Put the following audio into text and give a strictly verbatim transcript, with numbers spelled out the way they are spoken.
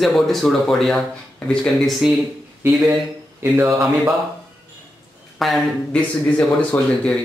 About the pseudopodia, which can be seen even in the amoeba, and this, this is about the sol gel theory.